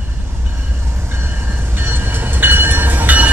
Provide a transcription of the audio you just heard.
(no speech)